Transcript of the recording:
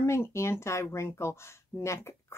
Anti-Wrinkle Neck